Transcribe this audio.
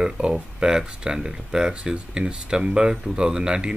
Of PACS standard. PACS is in September 2019.